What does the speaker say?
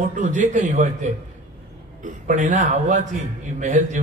મોટું જે કંઈ હોય તે, પણ એના આવવાથી એ મહેલ જેવું.